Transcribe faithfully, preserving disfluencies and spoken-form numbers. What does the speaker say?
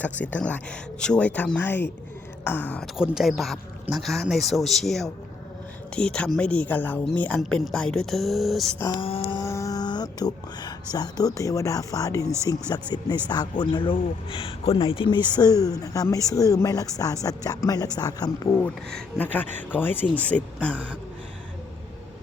ศักดิ์สิทธิ์ทั้งหลาย ช่วยทำให้ อ่าคนใจบาปนะคะในโซเชียล ที่ทำไม่ดีกับเรามีอันเป็นไปด้วยเถิดสาธุ สาธุเทวดาฟ้าดินสิ่งศักดิ์สิทธิ์ในสากลโลก คนไหนที่ไม่ซื่อนะคะไม่ซื่อไม่รักษาสัจจะไม่รักษาคำพูดนะคะ ขอให้สิ่งสิทธิ์อ่า